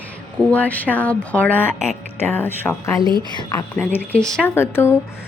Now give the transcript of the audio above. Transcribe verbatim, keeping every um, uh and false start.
কুয়াশা ভরা একটা সকালে আপনাদেরকে স্বাগত।